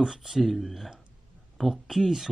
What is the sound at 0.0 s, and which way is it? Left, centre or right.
Speech, centre.